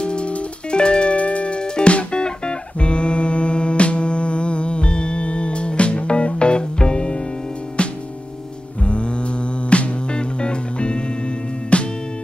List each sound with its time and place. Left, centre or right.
0.0 s music: left
1.1 s music: left
8.8 s music: left